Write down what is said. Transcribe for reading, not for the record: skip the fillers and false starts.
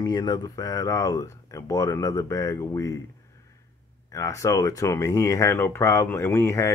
Me another $5 and bought another bag of weed. And I sold it to him, and he ain't had no problem, and we ain't had